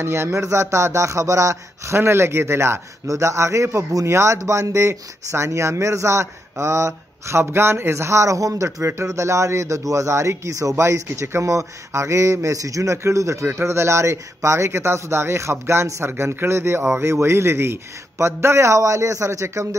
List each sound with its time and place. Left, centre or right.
0.0 s speech: right